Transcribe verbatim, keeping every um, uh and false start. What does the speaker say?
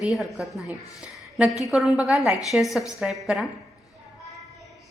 हरकत नाही. नक्की करून बघा. Like, share, subscribe करा.